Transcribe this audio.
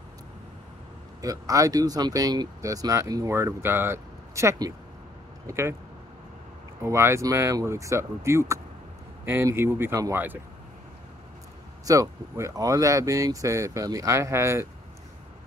If I do something that's not in the Word of God, check me, okay? A wise man will accept rebuke and he will become wiser. So, with all that being said, family, I had